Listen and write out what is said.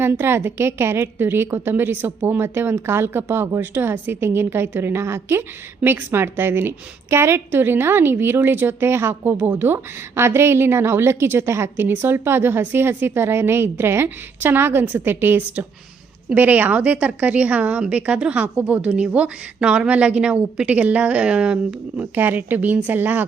ನಂತರ ಅದಕ್ಕೆ ಕ್ಯಾರೆಟ್ ತುರಿ, ಕೊತ್ತಂಬರಿ ಸೊಪ್ಪು ಮತ್ತು ಒಂದು ಕಾಲು ಕಪ್ ಆಗುವಷ್ಟು ಹಸಿ ತೆಂಗಿನಕಾಯಿ ತುರಿನ ಹಾಕಿ ಮಿಕ್ಸ್ ಮಾಡ್ತಾಯಿದ್ದೀನಿ. ಕ್ಯಾರೆಟ್ ತುರಿನ ನೀವು ಈರುಳ್ಳಿ ಜೊತೆ ಹಾಕ್ಕೋಬೋದು, ಆದರೆ ಇಲ್ಲಿ ನಾನು ಅವಲಕ್ಕಿ ಜೊತೆ ಹಾಕ್ತೀನಿ. ಸ್ವಲ್ಪ ಅದು ಹಸಿ ಹಸಿ ಥರನೇ ಇದ್ದರೆ ಚೆನ್ನಾಗಿ ಅನಿಸುತ್ತೆ ಟೇಸ್ಟು. ಬೇರೆ ಯಾವುದೇ ತರಕಾರಿ ಬೇಕಾದರೂ ಹಾಕೋಬೋದು ನೀವು. ನಾರ್ಮಲಾಗಿ ನಾವು ಉಪ್ಪಿಟ್ಟಿಗೆಲ್ಲ ಕ್ಯಾರೆಟ್, ಬೀನ್ಸ್ ಎಲ್ಲ.